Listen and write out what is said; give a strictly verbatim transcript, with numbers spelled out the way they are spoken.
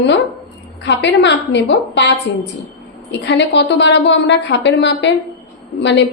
খাপের মাপ নেব পাঁচ ইঞ্চি। এখানে কত বাড়াবো আমরা খাপের মাপের, মানে।